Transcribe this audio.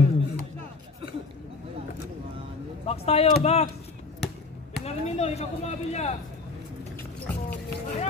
Box tayo, box! Belarmino, ikaw kumabilya.